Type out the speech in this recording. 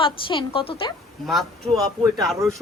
পাচ্ছেন কততে? মাত্র আপু এটা 1800।